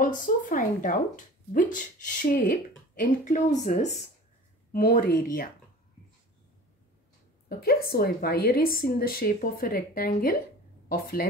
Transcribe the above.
Also find out which shape encloses more area. Okay, so a wire is in the shape of a rectangle of length.